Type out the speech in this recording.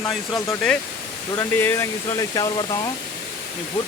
ఇసురాలతోటి. చూడండి ఏ విధంగా ఇసురాలు వేసి చేపలు పడతాము. మేము పూర్తి.